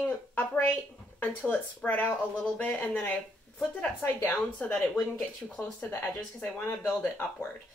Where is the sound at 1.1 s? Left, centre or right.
Left.